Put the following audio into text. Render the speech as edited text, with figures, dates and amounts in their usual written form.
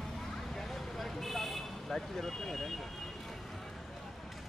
Light की जरूरत नहीं है, रहने दो।